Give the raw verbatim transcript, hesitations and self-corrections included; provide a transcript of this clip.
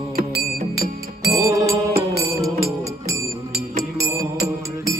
ও তুমি মোর।